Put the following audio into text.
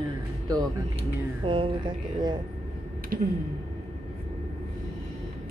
Tuh kakinya. Oh, ini kakinya.